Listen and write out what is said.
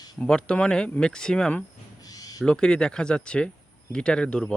বর্তমানে ম্যাক্সিমাম লোকেরই দেখা যাচ্ছে গিটারের দুর্বল।